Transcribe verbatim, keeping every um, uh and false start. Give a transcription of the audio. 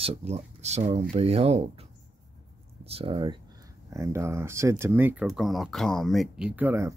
So, so and behold. So, and I uh, said to Mick, I've gone, oh, come on, Mick, you've got to have